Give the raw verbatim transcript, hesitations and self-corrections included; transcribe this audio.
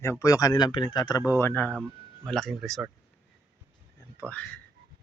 Yan po yung kanilang pinagtatrabahuan na malaking resort. Yan po.